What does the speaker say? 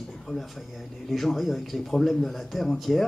Des problèmes, enfin, les gens arrivent avec les problèmes de la terre entière.